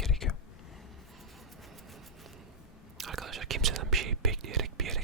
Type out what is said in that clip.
Gerekiyor. Arkadaşlar, kimseden bir şey bekleyerek bir yere